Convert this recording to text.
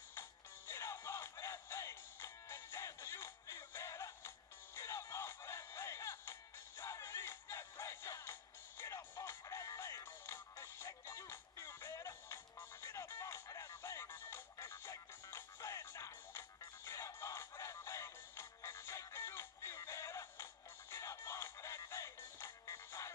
Get up off of that thing and dance till you feel better. Get up off of that thing and try to release that pressure. Get up off of that thing and shake till you feel better. Get up off of that thing and shake it. Say it now. Get up off of that thing and shake till you feel better. Get up off of that thing and try to